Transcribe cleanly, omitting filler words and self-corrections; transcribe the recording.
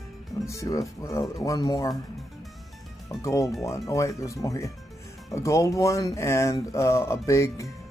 Let's see what one more. A gold one. Oh wait, there's more. A gold one and a big.